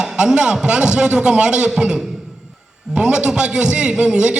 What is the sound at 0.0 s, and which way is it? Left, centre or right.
A man's voice, centre.